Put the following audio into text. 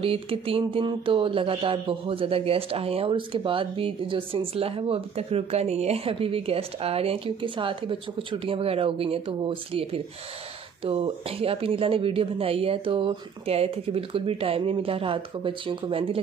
ईद के 3 दिन तो लगातार बहुत ज़्यादा गेस्ट आए हैं और उसके बाद भी जो सिलसिला है वो अभी तक रुका नहीं है, अभी भी गेस्ट आ रहे हैं क्योंकि साथ ही बच्चों को छुट्टियां वगैरह हो गई हैं, तो वो इसलिए फिर तो आपी नीला ने वीडियो बनाई है तो कह रहे थे कि बिल्कुल भी टाइम नहीं मिला, रात को बच्चियों को मेहंदी।